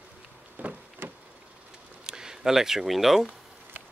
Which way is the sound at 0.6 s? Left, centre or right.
Right.